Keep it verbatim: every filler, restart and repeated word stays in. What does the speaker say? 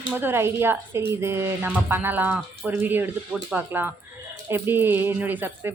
போது ஒரு ஐடியா, சரி இது நம்ம பண்ணலாம், ஒரு வீடியோ எடுத்து போட்டு பார்க்கலாம், எப்படி என்னுடைய சப்ஸ்கிரைப்.